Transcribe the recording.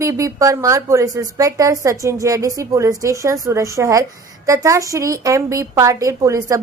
BB Parmar, police inspector, Sachin GIDC police station, Surat શહેર તથા Shri MB Patil, police sub.